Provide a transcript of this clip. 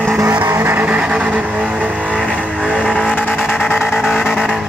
(no speech)